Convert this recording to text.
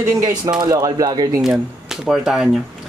Din guys, no? Local vlogger din yon. Supportahan nyo.